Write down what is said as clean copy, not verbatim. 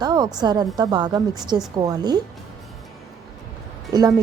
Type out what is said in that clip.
ఒకసారి అంతా బాగా మిక్స్ చేసుకోవాలి. ఇలా.